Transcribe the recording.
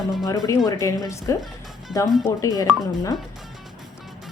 நம்ம மறுபடியும் ஒரு 10 மினிட்ஸ்க்கு தம் போட்டு இறக்கணும்னா.